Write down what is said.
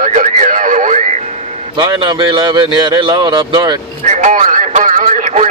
I gotta get out of the way. Bye, number 11. Yeah, they loud up north. Hey, boys, they put ice.